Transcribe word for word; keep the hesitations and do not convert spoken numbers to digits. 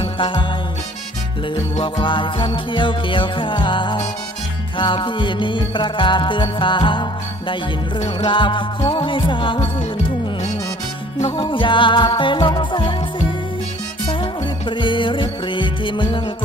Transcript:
ใต้ ลืมวัวควายคันเคี้ยวเกี่ยวข้าว ข่าวพี่นี้ประกาศเตือนสาว ได้ยินเรื่องราว ขอให้สาวคืนทุ่ง น้องอย่าไปหลงแสงสี แสงริบรีริบรีที่เมือง